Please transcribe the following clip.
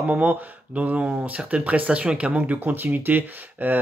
Moment dans certaines prestations avec un manque de continuité.